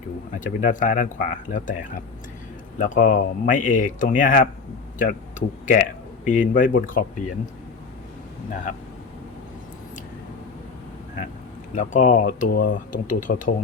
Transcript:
อยู่อาจจะเป็นด้านซ้ายด้านขวาแล้วแต่ครับ แล้วก็ไม้เอกตรงนี้ครับ จะถูกแกะปีนไว้บนขอบเหรียญ นะครับ แล้วก็ตัวตรงตัวทอทง